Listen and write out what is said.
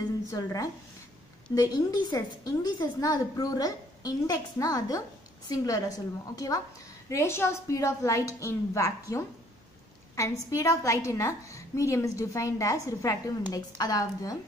சொல்கிறேன். இந்த இண்டிசஸ்னால் அது ப்ளூரல், இண்டெக்ஸ்னால் அது சிங்குலராக சொல்லுவோம். ஓகேவா? Ratio of speed of light in vacuum and speed of light in a medium is defined as refractive index. அதாவது